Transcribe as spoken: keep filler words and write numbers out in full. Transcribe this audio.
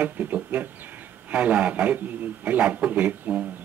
Tiếp tục đó, hay là phải phải làm công việc mà.